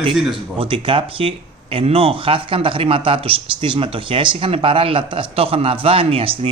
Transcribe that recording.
Ευθύνες, λοιπόν. Ότι κάποιοι, ενώ χάθηκαν τα χρήματά τους στις μετοχές, είχαν παράλληλα ταυτόχρονα δάνεια στην